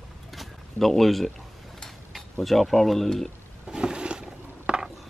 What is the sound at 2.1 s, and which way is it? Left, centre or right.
Speech, centre.